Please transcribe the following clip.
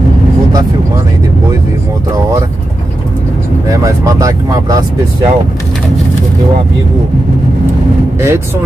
Vou estar filmando aí depois, em uma outra hora, né? Mas mandar aqui um abraço especial pro meu amigo Edson.